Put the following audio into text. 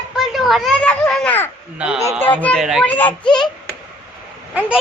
না, হুটে রাখিনি। যাচ্ছি।